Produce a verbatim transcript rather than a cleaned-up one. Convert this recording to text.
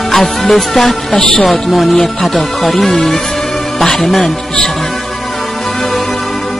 از لذت و شادمانی فداکاری نیز بهره‌مند می‌شوند.